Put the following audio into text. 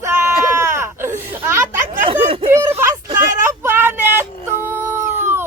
आता कसं तीर बसलाय रे पाण्यात तू.